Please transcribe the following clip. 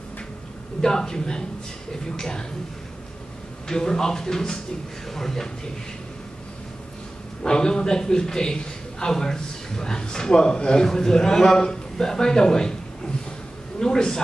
Document, if you can, your optimistic orientation. I know that will take hours to answer. Well, Because there are, by the way, Nouri.